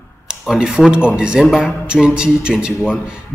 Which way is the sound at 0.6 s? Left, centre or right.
Centre.